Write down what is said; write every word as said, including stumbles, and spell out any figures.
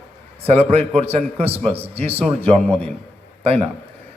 Celebrate করছেন Christmas, যিশুর জন্মদিন, তাই না?